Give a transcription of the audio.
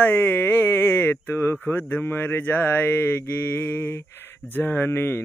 तू खुद मर जाएगी। जानी।